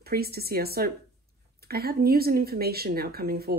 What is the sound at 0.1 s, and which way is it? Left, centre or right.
Speech, right.